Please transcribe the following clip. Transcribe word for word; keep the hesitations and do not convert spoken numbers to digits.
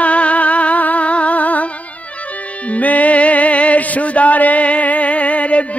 মেয়ে সুদারের।